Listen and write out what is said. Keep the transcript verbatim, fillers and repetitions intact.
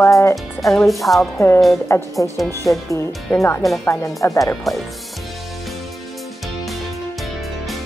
What early childhood education should be. You're not gonna find a better place.